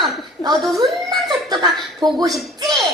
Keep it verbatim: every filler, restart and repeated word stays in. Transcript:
너도 훈남사또가 보고 싶지?